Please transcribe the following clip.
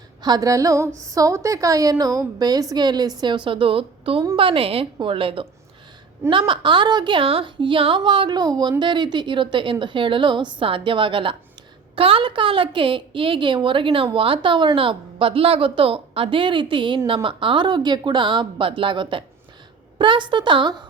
ಅದರಲ್ಲೂ ಸೌತೆಕಾಯಿಯನ್ನು ಬೇಸಿಗೆಯಲ್ಲಿ ಸೇವಿಸೋದು ತುಂಬಾ ಒಳ್ಳೆಯದು. ನಮ್ಮ ಆರೋಗ್ಯ ಯಾವಾಗಲೂ ಒಂದೇ ರೀತಿ ಇರುತ್ತೆ ಎಂದು ಹೇಳಲು ಸಾಧ್ಯವಾಗಲ್ಲ. ಕಾಲ ಕಾಲಕ್ಕೆ ಹೇಗೆ ಹೊರಗಿನ ವಾತಾವರಣ ಬದಲಾಗುತ್ತೋ ಅದೇ ರೀತಿ ನಮ್ಮ ಆರೋಗ್ಯ ಕೂಡ ಬದಲಾಗುತ್ತೆ. ಪ್ರಸ್ತುತ.